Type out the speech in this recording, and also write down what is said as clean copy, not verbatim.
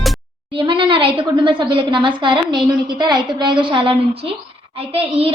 ప్రియమైన నా రైతు కుటుంబ సభ్యులకు నమస్కారం. నేను నిఖిత, రైతు ప్రయోగశాల నుంచి. అయితే ఈ